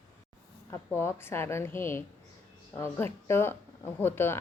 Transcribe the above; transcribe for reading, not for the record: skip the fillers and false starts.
आपोआप सारण हे घट्ट होतं.